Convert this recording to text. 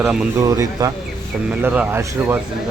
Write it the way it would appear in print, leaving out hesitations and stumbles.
ಮುಂದುವರಿಯುತ್ತಾ ತಮ್ಮೆಲ್ಲರ ಆಶೀರ್ವಾದದಿಂದ.